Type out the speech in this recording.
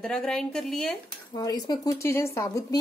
दरा ग्राइंड कर लिया है और इसमें कुछ चीजें साबुत भी।